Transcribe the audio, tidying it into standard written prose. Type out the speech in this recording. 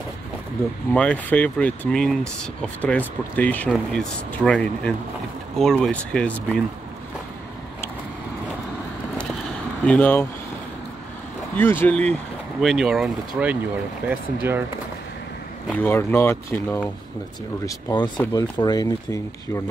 My favorite means of transportation is train, and it always has been. You know, usually when you are on the train, you are a passenger. You are not, you know, let's say, responsible for anything. You're